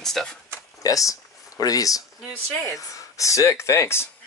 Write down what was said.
Stuff. Yes? What are these? New shades. Sick, thanks.